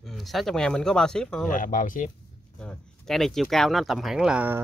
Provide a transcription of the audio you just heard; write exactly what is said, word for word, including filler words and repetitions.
Ừ, sáu trăm ngàn mình có bao ship không? Dạ, bao ship. À, cây này chiều cao nó tầm khoảng là.